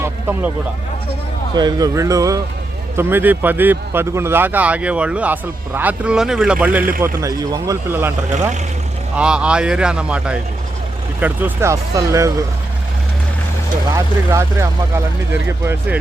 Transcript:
మొత్తంలో కూడా. సో ఇదిగో వీళ్ళు 9, 10, 11 దాకా ఆగేవాళ్ళు. అసలు రాత్రిలోనే వీళ్ళ బళ్ళు వెళ్ళిపోతున్నాయి. ఈ ఒంగోలు పిల్లలు అంటారు కదా, ఆ ఏరియా అన్నమాట ఇది. ఇక్కడ చూస్తే అస్సలు లేదు. సో రాత్రికి రాత్రి అమ్మకాలన్నీ జరిగిపోయేసి.